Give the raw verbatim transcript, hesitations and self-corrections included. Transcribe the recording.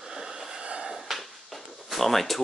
All my tools.